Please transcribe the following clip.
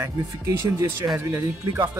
Magnification gesture has been added. Click after